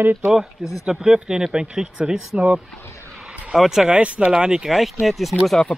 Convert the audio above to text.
Da, das ist der Brief, den ich beim Krieg zerrissen habe. Aber zerreißen alleine reicht nicht, das muss auf ein